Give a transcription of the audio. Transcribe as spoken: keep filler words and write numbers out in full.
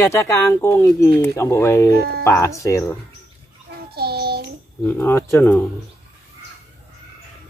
Ada kangkung iki, kok mbok wae pasir. Oke. Hmm, aja no.